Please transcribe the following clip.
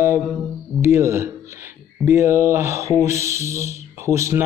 bil husna.